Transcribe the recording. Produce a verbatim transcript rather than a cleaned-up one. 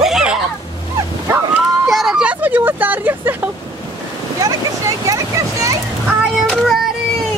Get it just when you were starting yourself. Get it, Kashay, get it, Kashay. I am ready.